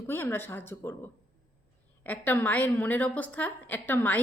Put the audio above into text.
আমরা সাহায্য করব। একটা মায়ের মনের অবস্থা একটা মাই।